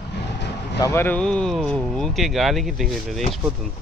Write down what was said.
Cover ఊకే గాలికి లేచిపోతుంది.